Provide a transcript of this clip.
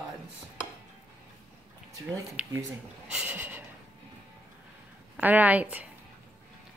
It's really confusing. All right.